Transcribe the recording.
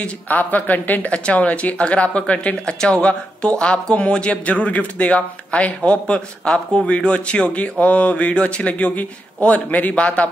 आपका कंटेंट अच्छा होना चाहिए। अगर आपका कंटेंट अच्छा होगा तो आपको मोज ऐप जरूर गिफ्ट देगा। I hope आपको वीडियो अच्छी होगी और वीडियो अच्छी लगी होगी और मेरी बात आप।